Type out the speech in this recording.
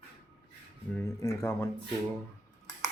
ఇంకా మనకు.